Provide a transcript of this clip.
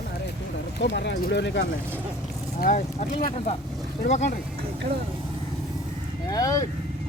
अरे तुम डरको मारना वीडियो निकालने. అట్లా పట్టండి సార్, ఇడవకండి. ఇక్కడ. ఏయ్.